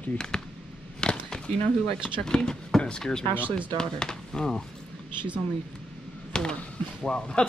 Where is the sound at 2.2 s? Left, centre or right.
Centre.